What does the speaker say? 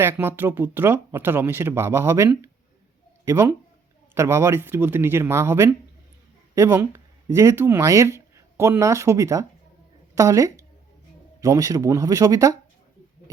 একমাত্র পুত্র অর্থাৎ রমেশের বাবা হবেন এবং তার বাবার স্ত্রী বলতে নিজের মা হবেন, এবং যেহেতু মায়ের কন্যা সবিতা, তাহলে রমেশের বোন হবে সবিতা।